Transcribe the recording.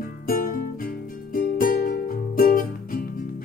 (no speech)